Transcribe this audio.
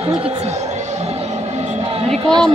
Крутится. Реклама.